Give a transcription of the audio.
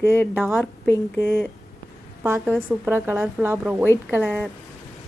Dark pink, பார்க்கவே சூப்பராக கலர்ஃபுல்லாக. அப்புறம் ஒயிட் கலர்.